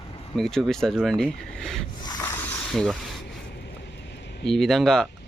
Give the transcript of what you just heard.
మీకు చూపిస్తా చూడండి. ఇగో ఈ విధంగా.